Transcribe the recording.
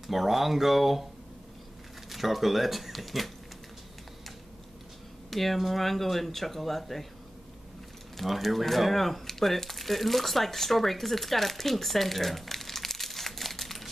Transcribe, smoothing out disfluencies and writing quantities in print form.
Morongo chocolate. Yeah, Morongo and chocolate. Oh, here we go. I don't know, but it looks like strawberry because it's got a pink center. Yeah.